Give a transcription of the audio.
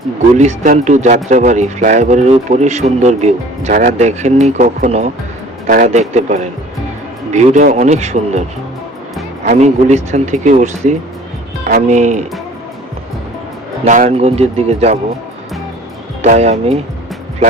Gulistan two Jatrabari ফ্লাইওভারের উপরে সুন্দর ভিউ, যারা দেখেননি কখনো তারা দেখতে পারেন। ভিউটা অনেক সুন্দর। আমি গুলিস্তান থেকে উঠছি, আমি নারায়ণগঞ্জের দিকে যাব, তাই আমি।